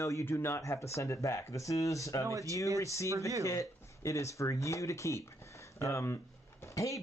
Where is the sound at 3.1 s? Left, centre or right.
Right.